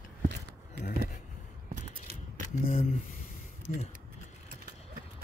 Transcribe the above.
Alright. And then, yeah.